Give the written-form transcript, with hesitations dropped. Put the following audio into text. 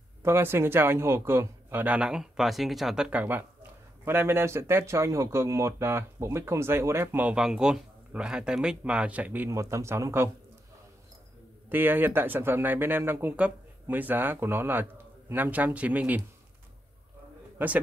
Vâng, xin kính chào anh Hồ Cường ở Đà Nẵng và xin kính chào tất cả các bạn. Hôm nay bên em sẽ test cho anh Hồ Cường một bộ mic không dây UHF màu vàng gold, loại hai tay mic mà chạy pin 18650. Thì hiện tại sản phẩm này bên em đang cung cấp với giá của nó là 590.000. Nó sẽ